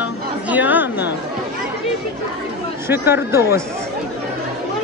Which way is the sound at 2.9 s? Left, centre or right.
Centre.